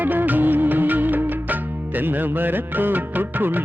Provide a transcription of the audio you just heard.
தென்னை மரத்தோப்புக்குள்ள.